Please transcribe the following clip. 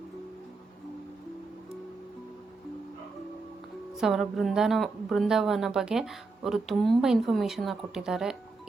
So ಅವರ ಬೃಂದಾವನ ಬಗ್ಗೆ ಅವರು ತುಂಬ ಇನ್ಫಾರ್ಮೇಷನ್ನ ಕೊಟ್ಟಿದ್ದಾರೆ.